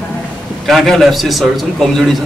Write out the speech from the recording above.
कहाँ कहाँ ल्याप्सेसहरू छन्, कमजोरी छन्।